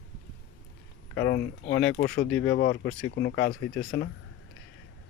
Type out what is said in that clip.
কারণ অনেক ওষুধই ব্যবহার করছি, কোনো কাজ হইতেছে না।